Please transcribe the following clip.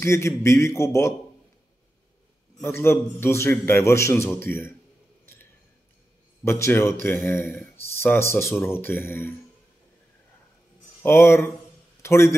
इसलिए कि बीवी को बहुत मतलब दूसरी डाइवर्शंस होती है, बच्चे होते हैं, सास ससुर होते हैं, और थोड़ी।